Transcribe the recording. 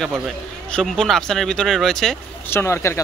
পড়বে। সম্পূর্ণ আফসানের ভিতরে রয়েছে স্টোন ওয়ার্কের কাজ।